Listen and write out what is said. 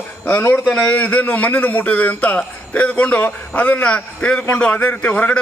ನೋಡ್ತಾನೆ, ಇದೇನು ಮಣ್ಣಿನ ಮೂಟೆ ಇದೆ ಅಂತ ತೆಗೆದುಕೊಂಡು ಅದನ್ನು ತೆಗೆದುಕೊಂಡು ಅದೇ ರೀತಿ ಹೊರಗಡೆ.